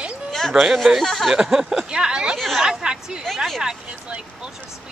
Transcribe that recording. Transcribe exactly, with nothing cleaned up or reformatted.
Yeah. Branding. Yeah. Yeah, I love your backpack too. Your Thank you. backpack is like ultra sweet.